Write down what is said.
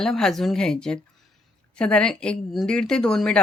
भाजून घ्यायचे आहेत. साधारण 1.5 ते 2 मिनिट.